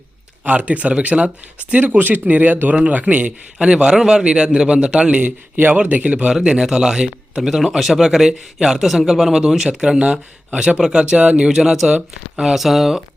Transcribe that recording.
आर्थिक सर्वेक्षणात स्थिर कृषी निर्यात धोरण राखणे आणि वारंवार निर्यात निर्बंध टाळणे यावर देखील भर देण्यात आला आहे. तर मित्रांनो, अशा प्रकारे या अर्थसंकल्पांमधून शेतकऱ्यांना अशा प्रकारच्या नियोजनाचं.